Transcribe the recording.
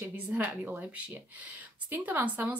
Vyzerali lepšie. S týmto vám samozrejme